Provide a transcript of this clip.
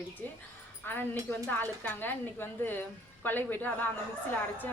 போயிடுச்சு. ஆனால் இன்றைக்கி வந்து ஆள் இருக்காங்க. இன்றைக்கி வந்து கொல்லை போயிட்டு அதான் அந்த மிக்சியில் அரைச்சி.